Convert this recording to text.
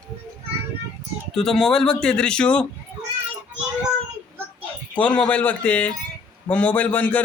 तू तर मोबाईल बघते त्रिशू. कोण मोबाईल बघते? मग मोबाईल बंद कर.